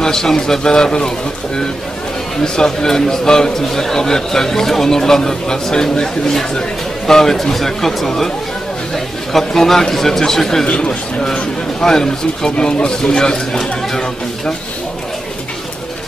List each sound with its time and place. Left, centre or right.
0.0 s a man's voice: centre
2.4 s a man's voice: centre
10.7 s speech: left
11.8 s a man's voice: centre